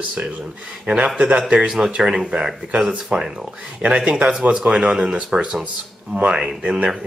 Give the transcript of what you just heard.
Decision. And after that, there is no turning back because it's final. And I think that's what's going on in this person's mind, in